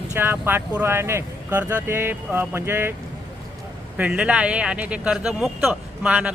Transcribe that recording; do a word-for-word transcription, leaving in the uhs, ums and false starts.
च्या पाठपुराव्याने कर्ज ते अ, म्हणजे फेडलेलं आहे आणि ते कर्जमुक्त महानगर.